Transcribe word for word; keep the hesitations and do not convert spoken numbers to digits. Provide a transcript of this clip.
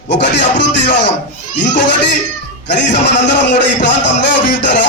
ఒకటి అభివృద్ధి విభాగం, ఇంకొకటి కనీసం మనందరం కూడా ఈ ప్రాంతంలో వివిధ.